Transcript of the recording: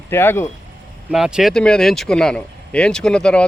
Tag నా చేతి మీద వేయించుకున్నాను. వేయించుకున్న తర్వాత.